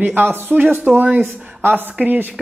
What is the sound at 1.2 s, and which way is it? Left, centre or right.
Speech, right.